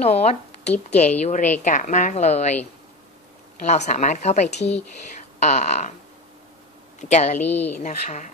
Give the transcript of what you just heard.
โน้ตกิฟเก๋ยูเรกะมากเลย เราสามารถเข้าไปที่ แกลเลอรี่นะคะ